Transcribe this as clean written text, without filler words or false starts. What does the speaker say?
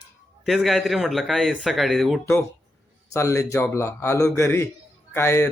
तेच गायत्री म्हटलं, काय सकाळी उठतो, चालले जॉबला, आलो घरी काय.